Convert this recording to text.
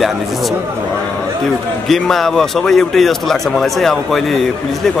हामीले जित्छौँ। त्यो गेममा अब सबै एउटै जस्तो लाग्छ मलाई चाहिँ। अब कहिले पुलिसले।